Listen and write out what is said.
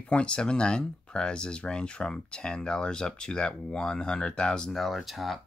0.79. Prizes range from $10 up to that $100,000 top.